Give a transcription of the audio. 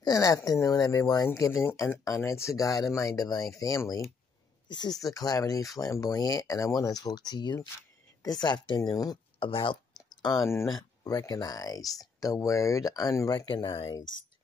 Good afternoon, everyone. Giving an honor to God and my divine family. This is the Clarity Flamboyant, and I want to talk to you this afternoon about unrecognized. The word unrecognized.